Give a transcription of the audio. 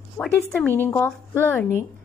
What is the meaning of learning?